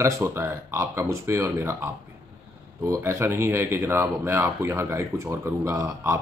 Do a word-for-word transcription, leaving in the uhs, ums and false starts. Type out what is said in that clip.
Trust होता है आपका मुझ पे और मेरा आप पे। तो ऐसा नहीं है कि जनाब मैं आपको यहाँ गाइड कुछ और करूँगा, आप।